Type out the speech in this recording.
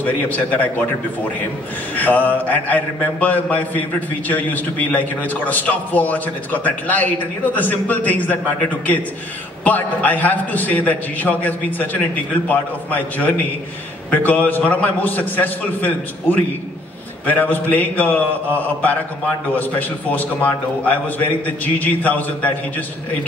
Very upset that I got it before him. And I remember my favorite feature used to be like, you know, it's got a stopwatch and it's got that light and, you know, the simple things that matter to kids. But I have to say that G-Shock has been such an integral part of my journey because one of my most successful films, Uri, where I was playing a para commando, a special force commando, I was wearing the GG1000 that he just